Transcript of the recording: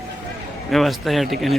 व्यवस्था या ठिकाणी.